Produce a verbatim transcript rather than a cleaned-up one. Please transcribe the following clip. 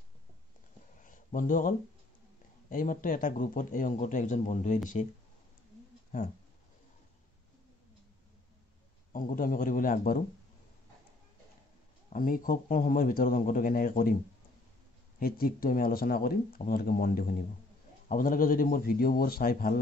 বন্ধুসকল, এইমাত্ৰ এটা গ্ৰুপত এই অংকটো এজন বন্ধুৱে দিছে। হা, অংকটো আমি কৰিবলৈ আগবাঢ়োঁ। আমি খুব কম সময়ৰ ভিতৰত অংকটো কেনেকৈ কৰিম, সেই ট্ৰিকটো আমি আলোচনা কৰিম। আপোনালোকে মন দি শুনিব। আপোনালোকে যদি মোৰ ভিডিঅ'বোৰ চাই ভাল।